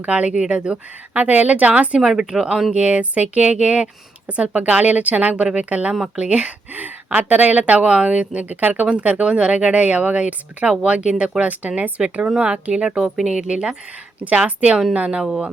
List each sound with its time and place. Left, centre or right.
0.0 s speech: right
1.2 s speech: right
2.0 s speech: centre
2.7 s speech: right
9.2 s speech: right
9.8 s speech: right
12.0 s speech: centre
14.2 s speech: right